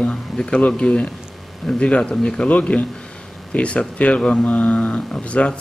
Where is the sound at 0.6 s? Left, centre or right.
Left.